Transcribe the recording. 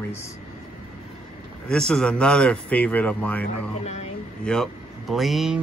This is another favorite of mine. Arcanine. Yep. Blaine.